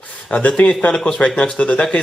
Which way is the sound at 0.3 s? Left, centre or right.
Left.